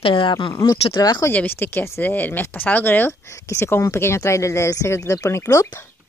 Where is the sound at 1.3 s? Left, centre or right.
Left.